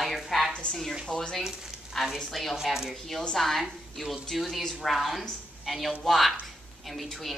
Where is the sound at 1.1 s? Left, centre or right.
Centre.